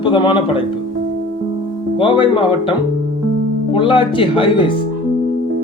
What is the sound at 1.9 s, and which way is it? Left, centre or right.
Speech, centre.